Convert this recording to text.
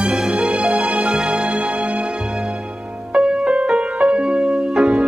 (no speech)